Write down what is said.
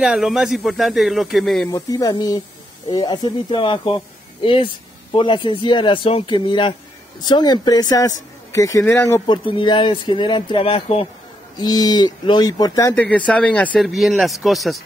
Mira, lo más importante, lo que me motiva a mí hacer mi trabajo es por la sencilla razón que, mira, son empresas que generan oportunidades, generan trabajo y lo importante es que saben hacer bien las cosas.